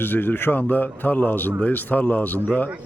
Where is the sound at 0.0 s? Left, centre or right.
Left.